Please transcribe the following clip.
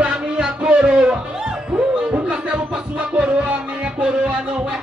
Pra minha coroa. O castelo pra sua coroa, minha coroa não é.